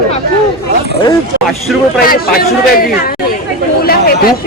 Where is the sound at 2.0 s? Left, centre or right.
Left.